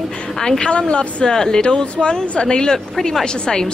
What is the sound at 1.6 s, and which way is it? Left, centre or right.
Speech, left.